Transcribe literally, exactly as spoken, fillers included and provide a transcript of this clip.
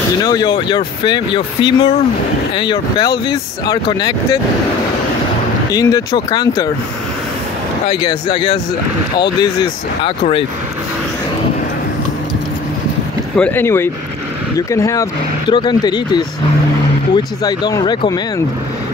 You know, your, your, fem your femur and your pelvis are connected in the trochanter. I guess, I guess all this is accurate. But anyway, you can have trochanteritis, which is I don't recommend.